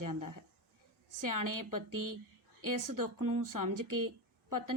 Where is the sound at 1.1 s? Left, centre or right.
Right.